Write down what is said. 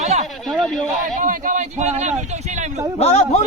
ငါတော့ဒီ ကောင်းကောင်းကြီးလိုက်မလို့ ရှင်းလိုက်မလို့ ငါတော့ဖုန်း။